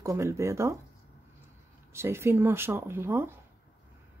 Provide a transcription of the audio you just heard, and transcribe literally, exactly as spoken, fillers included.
البيضة، شايفين ما شاء الله.